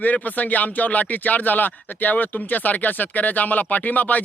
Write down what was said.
वेळप्रसंगी आमच्यावर लाठीचार्ज झाला तर त्यावेळेस तुमच्यासारख्या शेतकऱ्याचा आम्हाला पाठिंबा पाहिजे.